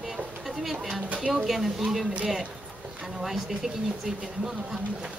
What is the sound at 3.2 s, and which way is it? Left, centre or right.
Speech, centre.